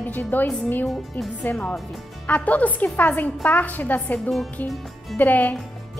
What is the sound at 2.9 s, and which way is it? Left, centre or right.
Music, left.